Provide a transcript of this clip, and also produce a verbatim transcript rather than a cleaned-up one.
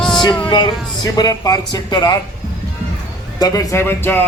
Simran Simran park sector आठ, दबेड साहेबांच्या.